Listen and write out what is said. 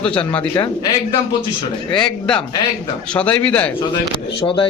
কত চান মাদিটা? একদম 2500 টাকা। একদম। একদম। সদাই বিদায়। সদাই বিদায়। সদাই।